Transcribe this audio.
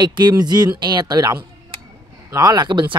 Kim zin E tự động. Nó là cái bình xăng.